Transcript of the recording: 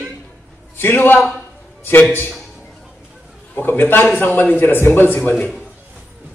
సిలువ, చర్చ్, ఒక మితానికి సంబంధించిన సింబల్స్ ఇవన్నీ.